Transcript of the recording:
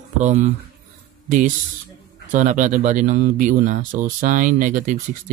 From this, so hanapin natin value ng B una. So sin negative 60.